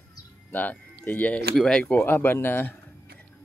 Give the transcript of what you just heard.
Đó, thì về quê của bên.